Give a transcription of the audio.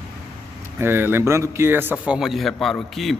Lembrando que essa forma de reparo aqui,